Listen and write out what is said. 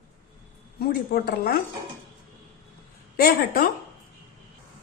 மூடி போட்டுடலாம், வேகட்டும்.